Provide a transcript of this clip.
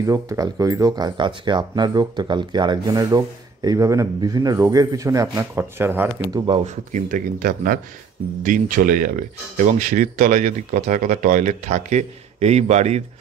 রোগ তো কালকে ওই রোগ, আজকে আপনার রোগ তো কালকে আরেকজনের রোগ, এইভাবে না বিভিন্ন রোগের পিছনে আপনার খরচার হার কিন্তু বা ওষুধ কিনতে কিনতে আপনার দিন চলে যাবে। এবং সিঁড়ির তলায় যদি কথায় কথা টয়লেট থাকে, এই বাড়ির।